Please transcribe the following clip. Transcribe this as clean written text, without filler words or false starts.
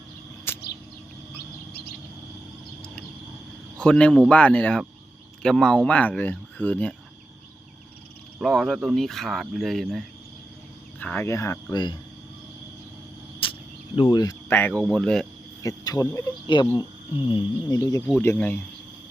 คนในหมู่บ้านนี่แหละครับ แกเมามากเลยคืนนี้ ล่อซะตรงนี้ขาดไปเลยเห็นไหม ขาแกหักเลย ดูเลยแตกออกหมดเลย แกชนไม่รู้แก ไม่รู้จะพูดยังไง